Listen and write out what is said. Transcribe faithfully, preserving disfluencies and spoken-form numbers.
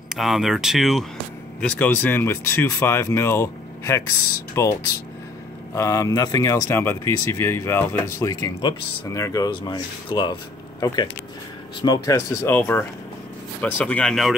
Um, there are two, this goes in with two five mil hex bolts. Um, nothing else down by the P C V valve is leaking. Whoops, and there goes my glove. Okay, smoke test is over, but something I noticed.